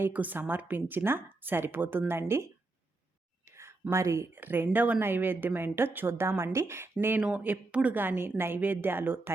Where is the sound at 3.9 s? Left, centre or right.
Right.